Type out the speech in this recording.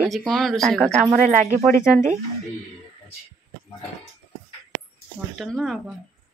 ଆଜି କ'ଣ ରୋଷେଇ? ତାଙ୍କ କାମରେ ଲାଗି ପଡ଼ିଛନ୍ତି। ମଟନ ନା ଆଉ କ'ଣ?